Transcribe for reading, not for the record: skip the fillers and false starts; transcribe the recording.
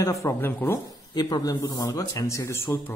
এটা প্ৰব্লেম কৰোঁ। এই প্ৰব্লেমটো তোমালোকৰ NCERT solve.